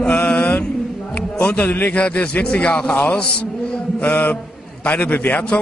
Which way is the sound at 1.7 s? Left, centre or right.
Left.